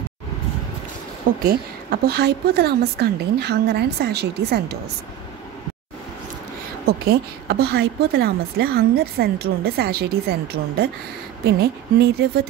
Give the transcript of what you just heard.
Okay, അപ്പോൾ hypothalamus contain hunger and satiety centres. Okay, അപ്പോൾ ഹൈപ്പോതലാമസിൽ hunger സെൻറ്ററും ഉണ്ട്, സാഷ്യേറ്റി സെൻറ്ററും ഉണ്ട്. പിന്നെ നിരവധി